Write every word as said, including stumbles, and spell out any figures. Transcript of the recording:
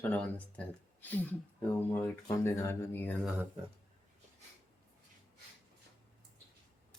ಚಲೋ ಅನ್ನಿಸ್ತಾ ಇದೆ. ಇವು ಇಟ್ಕೊಂಡು ದಿನಾಲು ನೀರನ್ನು ಹಾಕಬೇಕು.